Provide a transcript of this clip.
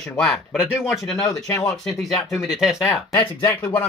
Nationwide. But I do want you to know that Channellock sent these out to me to test out. That's exactly what I'm